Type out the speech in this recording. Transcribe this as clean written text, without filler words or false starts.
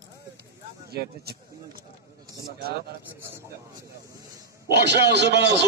Жерде чыкты. Boshlansa mana.